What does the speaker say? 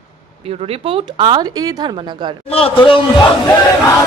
Bureau report, RA Dharmanagar. Mataram.